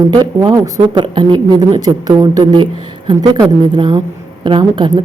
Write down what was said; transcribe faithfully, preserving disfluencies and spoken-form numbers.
ఉంటే wow super అని మిథున చెప్తూ ఉంటుంది. అంతేకాదు మిథున, రామ్ కన్న.